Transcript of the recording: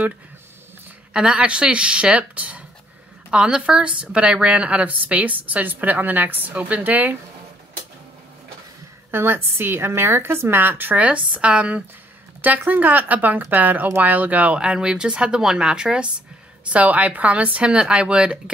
And that actually shipped on the 1st, but I ran out of space, so I just put it on the next open day. And let's see, America's Mattress. Declan got a bunk bed a while ago, and we've just had the one mattress. So I promised him that I would